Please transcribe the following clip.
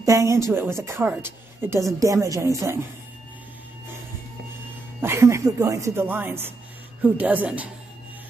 Bang into it with a cart. It doesn't damage anything. I remember going through the lines. Who doesn't?